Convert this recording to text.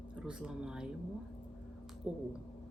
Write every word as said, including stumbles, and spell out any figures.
Розламаємо. О,